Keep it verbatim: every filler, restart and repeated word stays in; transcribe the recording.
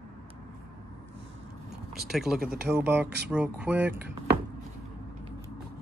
Let's take a look at the toe box real quick.